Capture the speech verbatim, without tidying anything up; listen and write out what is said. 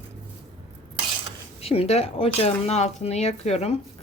Şimdi ocağımın altını yakıyorum.